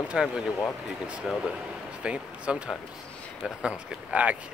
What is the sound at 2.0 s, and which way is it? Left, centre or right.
Speech, centre.